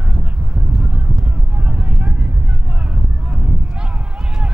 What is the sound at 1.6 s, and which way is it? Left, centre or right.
Vehicle, right.